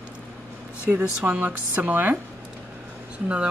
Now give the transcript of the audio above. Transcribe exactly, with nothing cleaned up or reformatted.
See, this one looks similar. There's another